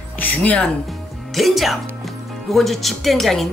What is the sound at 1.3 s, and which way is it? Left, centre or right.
Speech, centre.